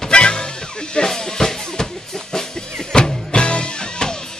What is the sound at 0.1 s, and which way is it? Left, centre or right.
Music, left.